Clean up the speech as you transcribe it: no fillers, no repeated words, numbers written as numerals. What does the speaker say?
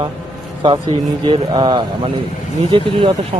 চাচি নিজের মানে নিজেকে যদি এত।